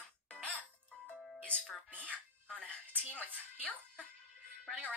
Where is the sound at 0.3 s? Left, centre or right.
Left.